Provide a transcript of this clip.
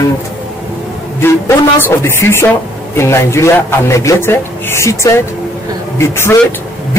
The owners of the future in Nigeria are neglected, cheated, betrayed.